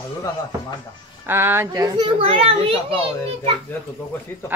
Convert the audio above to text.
Duras la semana. Ah, ya. De estos dos huesitos.